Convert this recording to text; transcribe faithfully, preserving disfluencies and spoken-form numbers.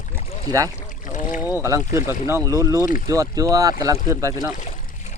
ที่ไดโอ้กำลังขึ้นไปพี่น้องลุ้นลุ้นจวดจวดกำลังขึ้นไปพี่น้อง